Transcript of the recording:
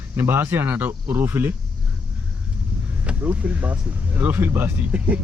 ഇനി ഭാസിയാണ് കേട്ടോ റൂഫിൽ. റൂഫിൽ ഭാസി. റൂഫിൽ ഭാസി.